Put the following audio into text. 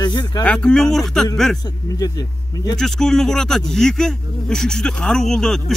Әкіммен қорқытады бір, Мына жерде. Участковыймен қорқытады екі, үшіншіде қару қолданады.